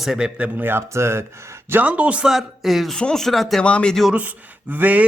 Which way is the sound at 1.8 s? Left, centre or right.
Right.